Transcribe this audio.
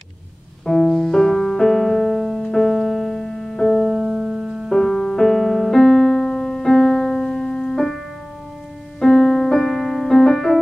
(no speech)